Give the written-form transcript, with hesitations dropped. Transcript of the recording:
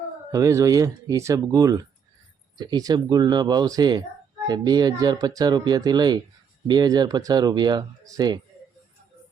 હવે જોઈએ ઈસબગુલ. ઈસબગુલના ભાવ છે તે 2050 રૂપિયાથી લઈ 2050 રૂપિયા છે.